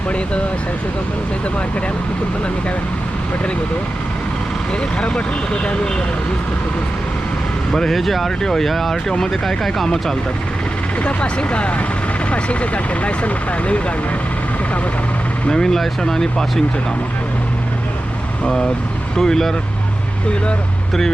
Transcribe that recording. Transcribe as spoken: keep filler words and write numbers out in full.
पण इथं शॅमशू कंपनीचं इथं मार्केट आहे ना, तिथून पण आम्ही काय मटेरियल घेतो. ते जे खराब मटेरियल घेतो ते आम्ही यूज करतो यूज. बरं, हे जे R T O, ह्या आर टी ओमध्ये काय काय कामं चालतात? तिथं पासिंग का पासिंगचं चालते, लायसन नवीन काढणं, ते कामं चालतात. नवीन लायसन आणि पासिंगचे कामं, two wheeler. Two wheeler. Three.